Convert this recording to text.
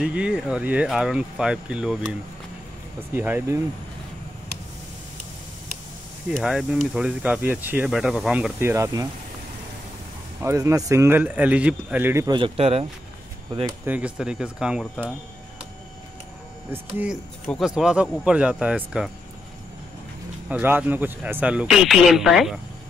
की और ये R15 की लो बीम, उसकी हाई बीम, इसकी हाई बीम भी थोड़ी सी काफ़ी अच्छी है, बेटर परफॉर्म करती है रात में। और इसमें single LED projector है, तो देखते हैं किस तरीके से काम करता है। इसकी फोकस थोड़ा सा ऊपर जाता है इसका, और रात में कुछ ऐसा लुक।